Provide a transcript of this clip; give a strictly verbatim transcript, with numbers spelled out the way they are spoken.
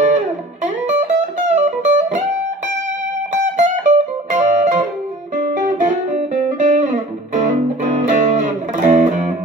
(no speech)